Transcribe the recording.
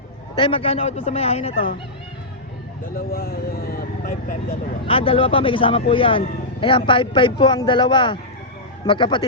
Tay, magkano out mo sa mayahin na to? Dalawa, 5-5 dalawa. Ah, dalawa pa, may kasama po yan. Ayan, 5-5 po ang dalawa. Magkapatid.